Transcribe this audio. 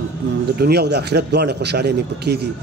د دنیا او د آخرت دواړه خوشحالۍ نه پکې دي.